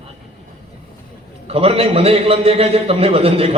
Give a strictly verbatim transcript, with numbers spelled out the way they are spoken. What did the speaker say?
ખબર નહીં, મને એકલાને દેખાય છે કે તમને બધાને દેખાય.